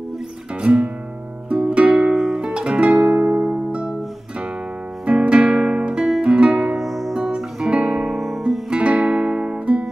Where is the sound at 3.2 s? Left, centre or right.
Right.